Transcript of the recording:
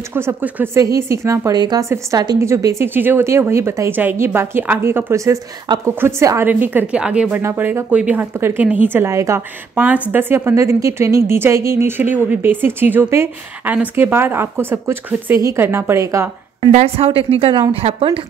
मुझको सब कुछ खुद से ही सीखना पड़ेगा। सिर्फ स्टार्टिंग की जो बेसिक चीज़ें होती है वही बताई जाएगी, बाकी आगे का प्रोसेस आपको खुद से R&D करके आगे बढ़ना पड़ेगा, कोई भी हाथ पकड़ के नहीं चलाएगा। 5, 10 या 15 दिन की ट्रेनिंग दी जाएगी इनिशियली, वो भी बेसिक चीज़ों पे, एंड उसके बाद आपको सब कुछ खुद से ही करना पड़ेगा। And that's how technical round happened.